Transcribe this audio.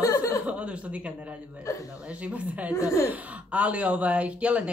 Ono što nikad ne radimo jeste da ležimo zajedno. Ali htjela.